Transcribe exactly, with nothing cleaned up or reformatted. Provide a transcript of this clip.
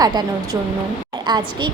কাটানোর জন্য। আর আজকেই।